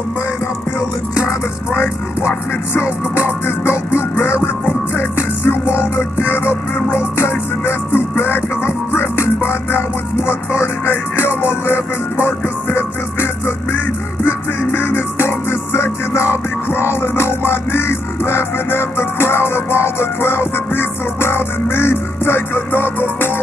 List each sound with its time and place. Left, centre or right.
1.2 s music: left